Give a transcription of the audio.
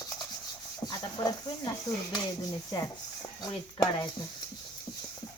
आता परत होईल ना सूर बे दुने चार उडीत काढायचं.